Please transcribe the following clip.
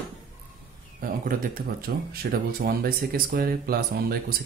অঙ্কটা দেখতে পাচ্ছ, সেটা বলছে 1 by sec square plus 1 by cosec।